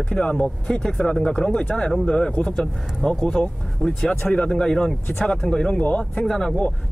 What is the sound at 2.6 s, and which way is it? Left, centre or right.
Speech, centre.